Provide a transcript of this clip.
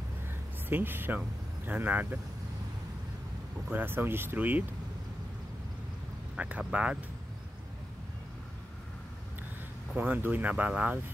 Sem chão pra nada. O coração destruído, acabado, com a dor inabalável.